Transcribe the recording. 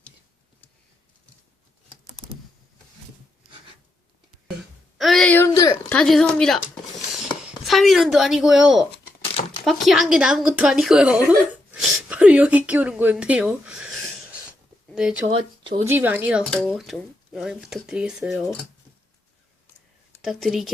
아, 네, 여러분들 다 죄송합니다. 3인원도 아니고요. 바퀴 한 개 남은 것도 아니고요. 바로 여기 끼우는 거였네요. 네, 저 집이 아니라서 좀 양해 부탁드리겠어요.